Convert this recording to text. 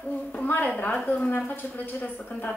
Cu mare drag, mi-ar face plăcere să cânt.